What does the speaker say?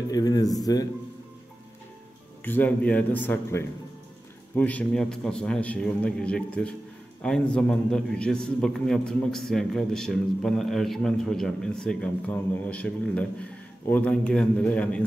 Evinizde güzel bir yerde saklayın. Bu işlemi yaptıktan sonra her şey yoluna girecektir. Aynı zamanda ücretsiz bakım yaptırmak isteyen kardeşlerimiz bana Ercüment Hocam Instagram kanalına ulaşabilirler. Oradan gelenlere, yani